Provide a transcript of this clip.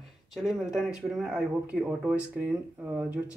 चलिए मिलते हैं नेक्स्ट वीडियो में। I hope कि ऑटो स्क्रीन जो।